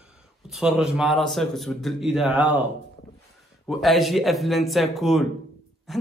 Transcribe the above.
وتفرج مع راسك وتبدل الإذاعة واجي افلان تاكل.